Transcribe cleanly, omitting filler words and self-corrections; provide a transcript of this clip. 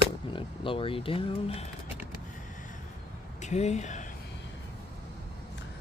We're going to lower you down. Okay.